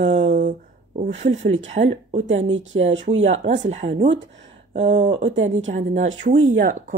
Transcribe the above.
وفلفل كحل، وتانيك شوية راس الحانوت، وتانيك عندنا شوية.